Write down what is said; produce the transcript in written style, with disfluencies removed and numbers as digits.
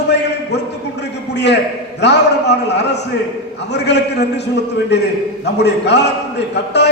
சுமைகளையும் பொறுத்துக் கொண்டிருக்கக்கூடிய திராவிட மாடல் அரசு, அவர்களுக்கு நன்றி செலுத்த வேண்டியது நம்முடைய காலத்தினுடைய கட்டாய.